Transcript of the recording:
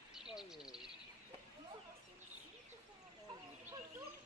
Ojej.